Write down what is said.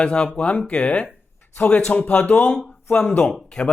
사업과 함께 서계 청파동, 후암동 개발